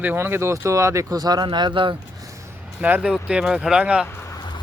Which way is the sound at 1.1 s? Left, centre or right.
Right.